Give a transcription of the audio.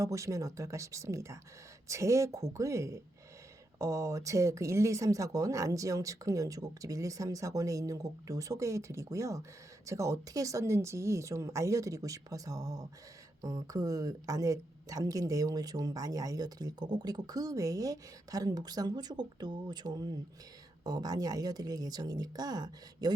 들어보시면 어떨까 싶습니다. 제 곡을 제 그 1, 2, 3, 4권 안지영 즉흥 연주곡집 1, 2, 3, 4권에 있는 곡도 소개해 드리고요. 제가 어떻게 썼는지 좀 알려드리고 싶어서 그 안에 담긴 내용을 좀 많이 알려드릴 거고, 그리고 그 외에 다른 묵상 후주곡도 좀 많이 알려드릴 예정이니까.